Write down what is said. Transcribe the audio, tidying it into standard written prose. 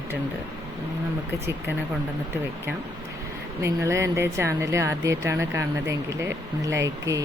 നമുക്ക് ചിക്കനെ കൊണ്ടുവന്നിട്ട് വെക്കാം. നിങ്ങൾ എന്റെ ചാനൽ ആദ്യമായിട്ടാണ് കാണുന്നതെങ്കിൽ ഒന്ന് ലൈക്ക് ചെയ്യുക.